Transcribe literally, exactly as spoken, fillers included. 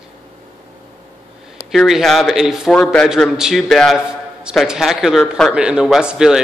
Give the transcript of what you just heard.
Here we have a four bedroom, two bath, spectacular apartment in the West Village.